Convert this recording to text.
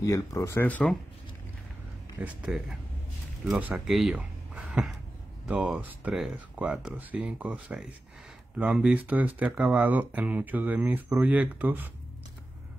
Y el proceso, lo saqué yo. 2, 3, 4, 5, 6. Lo han visto este acabado en muchos de mis proyectos.